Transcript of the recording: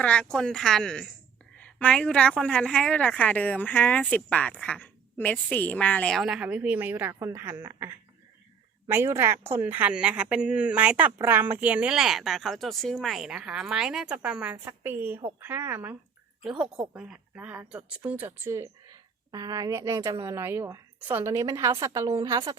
ระคนทัน ไม้ยุระคนทันให้ราคาเดิม50 บาทค่ะ เม็ดสีมาแล้วนะคะพี่ๆไม้ยุระคนทันนะอะ ไม้ยุระคนทันนะคะ เป็นไม้ตับรามเกียรติ์นี่แหละ แต่เขาจดชื่อใหม่นะคะ ไม้น่าจะประมาณสักปี65มั้งหรือ66นี่แหละนะคะเพิ่งจดชื่อ นะคะเนี่ยยังจำนวนน้อยอยู่ ส่วนตัวนี้เป็นเท้าสัตลุงเท้าสัต